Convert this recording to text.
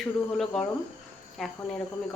শুরু হলো গরম, এখন এরকমই।